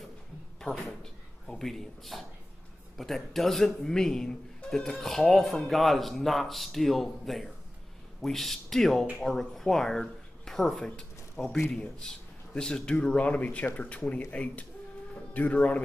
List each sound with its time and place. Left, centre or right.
0.6 s a man's voice: centre; by 15.8 s left